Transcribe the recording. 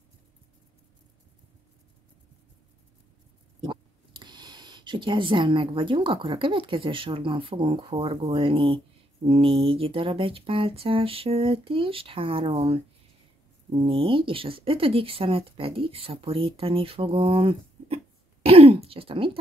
És hogyha ezzel meg vagyunk, akkor a következő sorban fogunk horgolni 4 darab egypálcás öltést, 3, 4, és az ötödik szemet pedig szaporítani fogom. És ezt a mintát